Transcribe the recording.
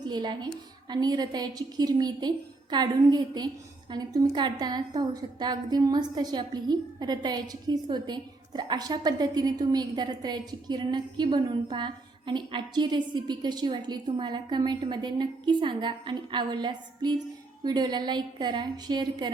घेतलेला आहे आणि रताळ्याची खीर मी इथे काढून घेते आणि तुम्ही काढतानाच पाहू शकता, अगदी मस्त अशी आपली ही रताळ्याची खीर होते. तर अशा पद्धतीने तुम्ही एकदा रताळ्याची खीर नक्की बनवून पहा आणि आजची रेसिपी कशी वाटली तुम्हाला कमेंटमध्ये नक्की सांगा आणि आवडल्यास प्लीज व्हिडिओला लाईक करा, शेअर करा.